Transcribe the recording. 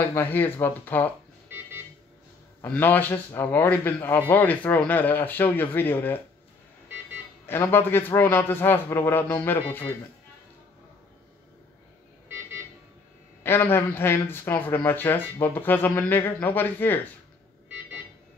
Like my head's about to pop. I'm nauseous. I've already thrown that out. I show you a video of that. And I'm about to get thrown out this hospital without no medical treatment. And I'm having pain and discomfort in my chest, but because I'm a nigger, nobody cares.